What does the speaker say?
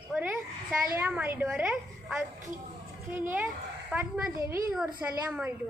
ஒரு சிலையாக மாறிடுவார். அது கீழே பத்மாதேவி ஒரு சிலையாக மாறிடுவார்.